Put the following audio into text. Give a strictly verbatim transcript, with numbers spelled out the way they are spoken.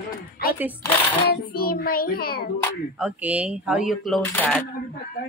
What is that? I can see my hand. Okay, how you close that?